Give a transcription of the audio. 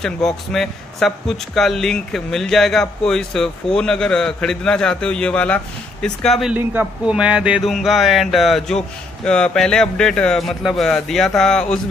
Box में सब कुछ का लिंक मिल जाएगा आपको। इस फ़ोन अगर ख़रीदना चाहते हो ये वाला, इसका भी लिंक आपको मैं दे दूंगा। एंड जो पहले अपडेट मतलब दिया था उस।